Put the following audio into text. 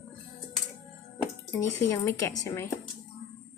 อันนี้คือยังไม่แกะใช่ไหม